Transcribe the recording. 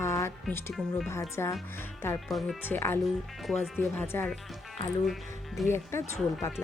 ভাত, মিষ্টি কুমড়ো ভাজা, তারপর হচ্ছে আলু কোয়াশ দিয়ে ভাজা, আর আলুর দিয়ে একটা ঝোল পাতলা।